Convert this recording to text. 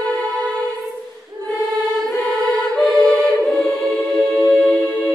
Let there be peace.